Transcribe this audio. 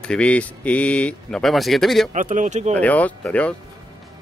Suscribís y nos vemos en el siguiente vídeo. Hasta luego, chicos. Adiós, adiós.